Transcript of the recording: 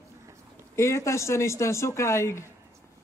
Éltessen Isten sokáig!